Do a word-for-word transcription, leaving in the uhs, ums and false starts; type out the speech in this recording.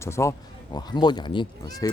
거쳐서 어, 한 번이 아닌 세.